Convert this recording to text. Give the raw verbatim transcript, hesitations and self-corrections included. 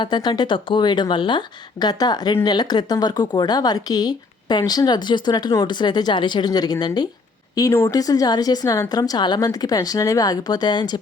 శాతం కంటే తక్కువ వేయడం వల్ల గత రెండు నెలల క్రితం వరకు కూడా వారికి పెన్షన్ రద్దు చేస్తున్నట్టు నోటీసులు అయితే జారీ చేయడం జరిగిందండి. ఈ నోటీసులు జారీ చేసిన అనంతరం చాలా మందికి పెన్షన్ అనేవి ఆగిపోతాయని చెప్పి.